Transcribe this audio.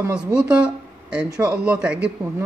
مظبوطة ان شاء الله تعجبكم.